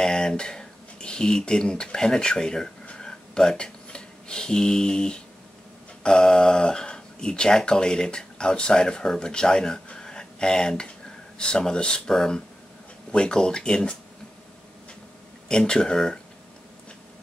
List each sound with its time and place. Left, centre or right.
0.0 s speech: centre
12.1 s speech: centre
15.4 s speech: centre